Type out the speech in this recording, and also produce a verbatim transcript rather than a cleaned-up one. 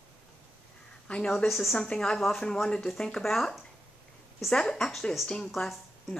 I know this is something I've often wanted to think about. Is that actually a stained glass? No.